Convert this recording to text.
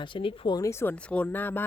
ชนิดพวงนี่ส่วนโซนหน้าบ้าน